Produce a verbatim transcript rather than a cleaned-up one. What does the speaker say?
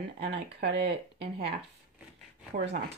And I cut it in half horizontally.